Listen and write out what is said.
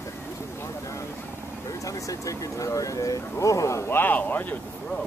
Every time they say take your time, RJ. Oh, wow. RJ with the throw.